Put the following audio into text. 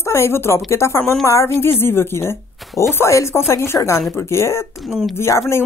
Também, viu, tropa? Porque tá farmando uma árvore invisível aqui, né? Ou só eles conseguem enxergar, né? Porque não vi árvore nenhuma.